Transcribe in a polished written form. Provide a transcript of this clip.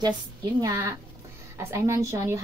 Just, yun nga, as I mentioned, you